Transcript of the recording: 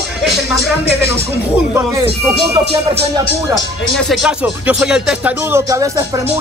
Es el más grande de los conjuntos. Porque el conjunto siempre se me apura. En ese caso, yo soy el testarudo que a veces premura.